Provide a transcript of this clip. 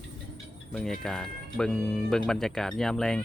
เบิ่งบรรยากาศ เบิ่งบรรยากาศยามแลง